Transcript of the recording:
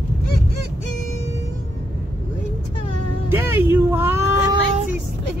Winter. There you are. Maxie's sleeping.